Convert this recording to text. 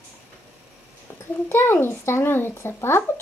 Когда они становятся бабочками,